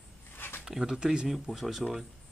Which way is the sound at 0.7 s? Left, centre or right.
Centre.